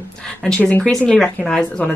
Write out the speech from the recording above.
And she is increasingly recognised as one of